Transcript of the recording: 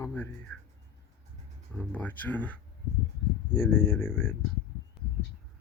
Камері їх. А, бачу, еле-еле видно.